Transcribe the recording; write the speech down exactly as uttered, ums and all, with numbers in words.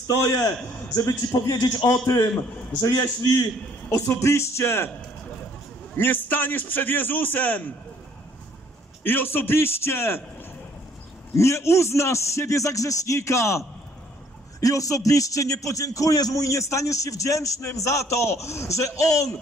Stoję, żeby ci powiedzieć o tym, że jeśli osobiście nie staniesz przed Jezusem i osobiście nie uznasz siebie za grzesznika i osobiście nie podziękujesz Mu i nie staniesz się wdzięcznym za to, że On